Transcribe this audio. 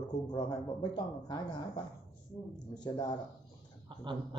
คุ้มครองให้บอกไม่ต้องหายก็หายไป ไม่เสียดายหรอก